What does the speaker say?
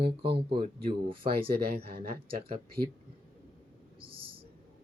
มื่อกล้องเปิดอยู่ ไฟแสดงสถานะจะกะพริบ